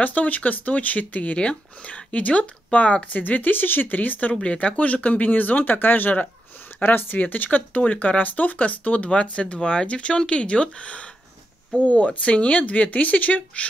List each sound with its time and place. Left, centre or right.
0.0 s speech: left
3.2 s speech: left
4.3 s speech: left
7.2 s speech: left